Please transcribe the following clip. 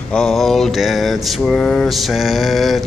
All debts were settled.